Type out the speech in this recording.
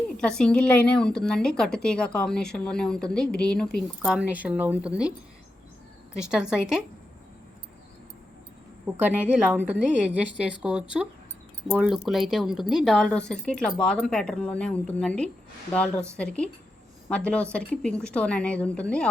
ఇట్లా సింగిల్ లైనే ఉంటుందండి. కట్టుతీగ కాంబినేషన్లోనే ఉంటుంది. గ్రీను పింక్ కాంబినేషన్లో ఉంటుంది. క్రిస్టల్స్ అయితే హుక్ అనేది ఇలా ఉంటుంది. అడ్జస్ట్ చేసుకోవచ్చు. గోల్డ్ లుక్లు అయితే ఉంటుంది. డాలర్ వచ్చేసరికి ఇట్లా బాదం ప్యాటర్న్లోనే ఉంటుందండి. డాలర్ వచ్చేసరికి మధ్యలో వచ్చేసరికి పింక్ స్టోన్ అనేది ఉంటుంది.